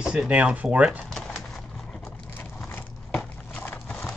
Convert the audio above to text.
Sit down for it.